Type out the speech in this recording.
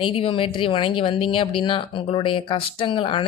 நெய் தீபம் ஏற்றி வணங்கி வந்தீங்க அப்படின்னா உங்களுடைய கஷ்டங்கள்.